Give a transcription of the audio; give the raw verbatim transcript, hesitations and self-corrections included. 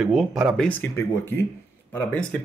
Pegou, parabéns quem pegou aqui, parabéns quem